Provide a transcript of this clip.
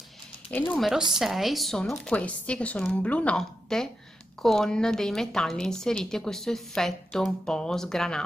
E il numero 6 sono questi, che sono un blu notte con dei metalli inseriti e questo effetto un po' sgranato.